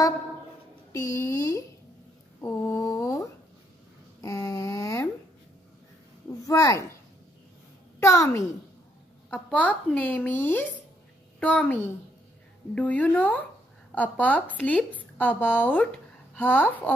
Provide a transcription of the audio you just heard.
T O M Y. Tommy. A pup name is Tommy. Do you know a pup sleeps about half